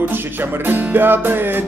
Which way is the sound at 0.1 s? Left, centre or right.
Right.